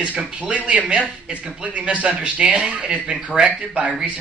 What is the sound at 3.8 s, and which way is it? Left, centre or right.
Speech, right.